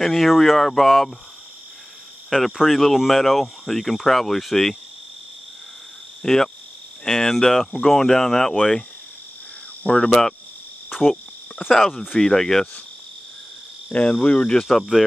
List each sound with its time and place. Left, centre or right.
0.0 s speech: centre
2.2 s speech: centre
6.2 s speech: centre
9.8 s speech: centre
10.9 s cricket: centre
12.2 s speech: centre
14.1 s speech: left
14.6 s speech: centre